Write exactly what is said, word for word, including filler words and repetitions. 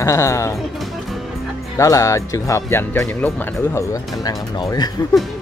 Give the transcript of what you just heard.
À, đó là trường hợp dành cho những lúc mà anh ứ hự, anh ăn không nổi.